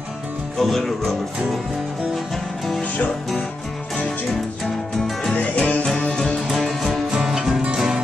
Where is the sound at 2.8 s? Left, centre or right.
Left.